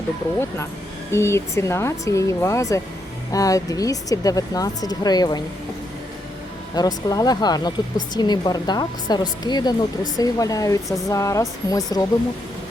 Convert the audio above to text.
Добротна. І ціна цієї вази 219 гривень. Розклали гарно. Тут постійний бардак, все розкидано, труси валяються. Зараз ми зробимо.